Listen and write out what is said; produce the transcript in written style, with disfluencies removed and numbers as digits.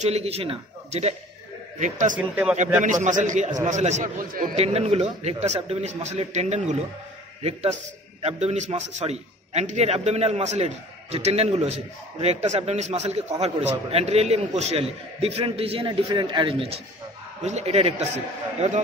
Actually কিছুই না, যেটা রেক্টাস তিনটে অ্যাবডোমিনিস মাসেল আছে, ওর টেন্ডনগুলো, rectus abdominis মাসেলের টেন্ডনগুলো, rectus abdominis muscle, sorry, anterior abdominal মাসেলের যে টেন্ডনগুলো আছে, রেক্টাস অ্যাবডোমিনিস মাসেলকে কভার করেছে অ্যান্টেরিয়রলি এবং পোস্টেরিয়রলি, ডিফারেন্ট রিজিয়নে ডিফারেন্ট অ্যারেঞ্জমেন্ট, বুঝলে? এটা রেক্টাস। এবার তোমার।